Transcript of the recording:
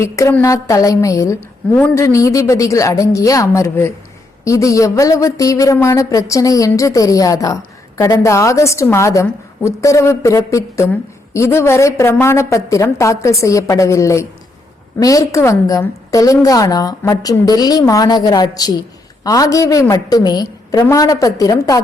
விக்ரம்நாத் தலைமையில் 3 நீதிபதிகள் அடங்கிய அமர்வு. இது எவ்வளவு தீவிரமான பிரச்சனை என்று தெரியாதா? கடந்த ஆகஸ்ட் மாதம் உத்தரவு பிறப்பித்தும் இதுவரை பிரமாண பத்திரம் தாக்கல் செய்யப்படவில்லை. மேற்கு வங்கம், தெலுங்கானா மற்றும் டெல்லி மாநகராட்சி ஆகியவை மட்டுமே பிரமாண பத்திரம்.